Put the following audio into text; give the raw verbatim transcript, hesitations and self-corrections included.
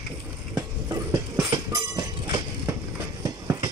(no speech)